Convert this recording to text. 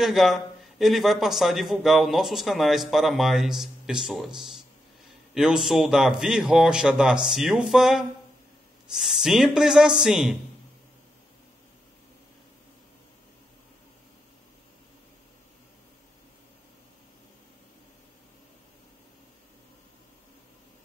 Enxergar, ele vai passar a divulgar os nossos canais para mais pessoas. Eu sou Davi Rocha da Silva, simples assim.